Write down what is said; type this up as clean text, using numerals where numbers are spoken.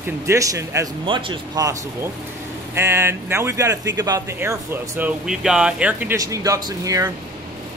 Conditioned as much as possible. And now we've got to think about the airflow. So we've got air conditioning ducts in here.